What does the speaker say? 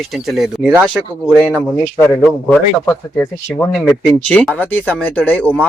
ప్రతిష్ఠించలేదు. నిరాశకు గురైన మునీశ్వరులు ఘోర తపస్సు చేసి శివుణ్ణి మెప్పించి పార్వతీ సమేతుడై ఉమా.